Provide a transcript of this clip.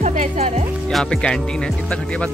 यहाँ पे कैंटीन है। इतना घटिया बात।